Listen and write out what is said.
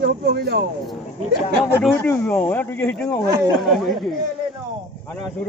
70 kilo. Nyang beuduh-duh, nyang 7,5 hana. Hana.